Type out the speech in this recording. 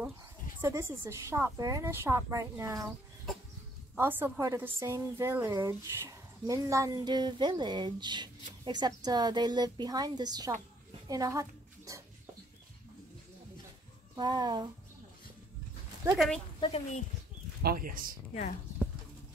So this is a shop. We're in a shop right now. Also part of the same village, Minlandu village. Except they live behind this shop in a hut. Wow. Look at me. Look at me. Oh, yes. Yeah.